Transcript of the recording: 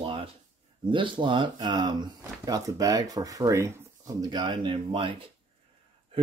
Lot. And this lot got the bag for free from the guy named Mike, who